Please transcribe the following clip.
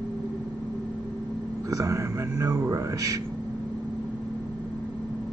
Because I am in no rush.